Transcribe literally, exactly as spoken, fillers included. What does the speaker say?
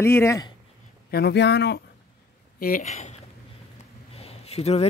Salire piano piano e ci troveremo.